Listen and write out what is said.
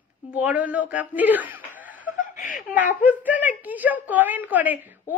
বড় লোক আপনি। মাহফুজটা না কি সব কমেন্ট করে। ও।